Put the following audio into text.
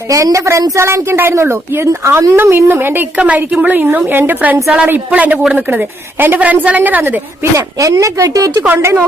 എന്റെ ഫ്രണ്ട്സുകളെ എനിക്കുണ്ടായിരുന്നുള്ളൂ. അന്നും ഇന്നും എന്റെ ഇക്ക മരിക്കുമ്പോഴും ഇന്നും എന്റെ ഫ്രണ്ട്സുകളാണ് ഇപ്പോൾ എന്റെ കൂടെ നിൽക്കുന്നത്. എന്റെ ഫ്രണ്ട്സുകൾ എന്നെ തന്നത്. പിന്നെ എന്നെ കെട്ടിയിട്ട് കൊണ്ടുപോയി.